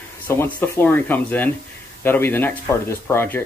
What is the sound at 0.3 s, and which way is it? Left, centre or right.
Speech, centre.